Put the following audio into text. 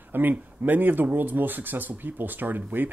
I mean, many of the world's most successful people started way